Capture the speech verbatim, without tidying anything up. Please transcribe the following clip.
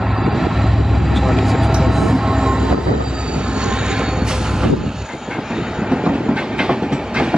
चालीस एक सौ दस।